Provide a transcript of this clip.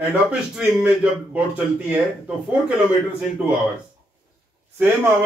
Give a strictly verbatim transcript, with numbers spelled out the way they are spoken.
And up stream में जब boat चलती है तो four kilometre in two hours. Same hour.